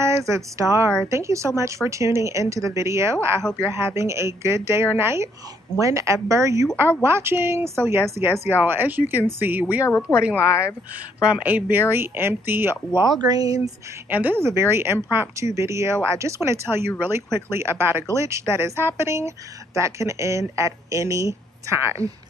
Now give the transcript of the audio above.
Guys, it's Star. Thank you so much for tuning into the video. I hope you're having a good day or night whenever you are watching. So yes, y'all, as you can see, we are reporting live from a very empty Walgreens, and this is a very impromptu video. I just want to tell you really quickly about a glitch that is happening that can end at any time.